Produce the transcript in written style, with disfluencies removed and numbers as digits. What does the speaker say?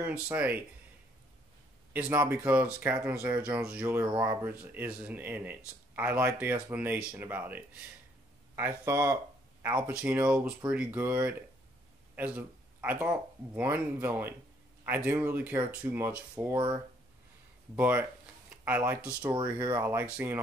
And say it's not because Catherine Zeta-Jones and Julia Roberts isn't in it. I like the explanation about it. I thought Al Pacino was pretty good. I thought one villain I didn't really care too much for, but I like the story here. I like seeing